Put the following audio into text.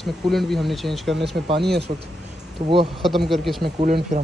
इसमें कूलेंट भी हमने चेंज करना है, इसमें पानी है इस वक्त, तो वो ख़त्म करके इसमें कूलेंट फिर हम।